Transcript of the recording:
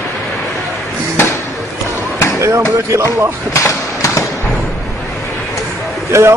يا يوم دخيل الله، يا.